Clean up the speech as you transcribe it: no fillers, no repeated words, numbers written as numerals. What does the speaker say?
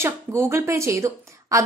Google പേ ചെയ്തു.